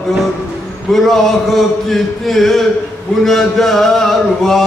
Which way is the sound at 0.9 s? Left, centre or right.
Centre.